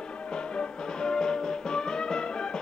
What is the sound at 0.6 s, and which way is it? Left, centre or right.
Music, left.